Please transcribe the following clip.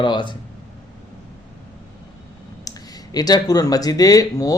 আছে। এটা কুরআন মাজিদে মোট।